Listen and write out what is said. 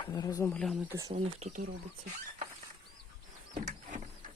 Разом глянути, що у них тут робиться.